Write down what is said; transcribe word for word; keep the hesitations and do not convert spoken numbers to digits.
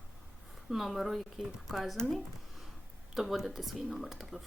номеру, який вказаний, то вводите свій номер телефону.